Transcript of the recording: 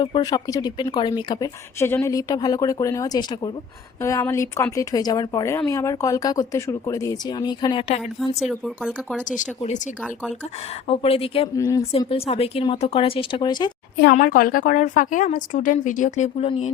উপর সব কিছু ডিপেন্ড করে মেকআপের, সেজন্য লিপটা ভালো করে করে নেওয়ার চেষ্টা করব। আমার লিপ কমপ্লিট হয়ে যাওয়ার পরে আমি আবার কলকা করতে শুরু করে দিয়েছি। আমি এখানে একটা অ্যাডভান্সের ওপর কলকা করার চেষ্টা করেছি, গাল কলকা, ওপরের দিকে সিম্পল সাবেকির মতো করার চেষ্টা করেছি। আমার কলকা করার ফাঁকে আমার স্টুডেন্ট ভিডিও ক্লিপগুলো নিয়ে।